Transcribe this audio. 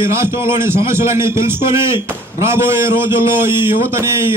రాష్ట్రంలోని సమస్యలన్నీ తెలుసుకొని రాబోయే రోజుల్లో ఈ యువతని,